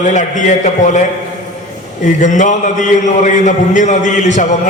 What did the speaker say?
അടിയേറ്റ പോലെ ഈ ഗംഗാനദി എന്ന് പറയുന്ന പുണ്യനദിയിൽ ശവങ്ങൾ.